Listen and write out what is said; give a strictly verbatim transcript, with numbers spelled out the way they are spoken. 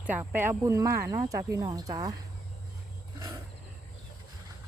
จากไปเอาบุญมาเนาะจ้ะพี่น้องจ้า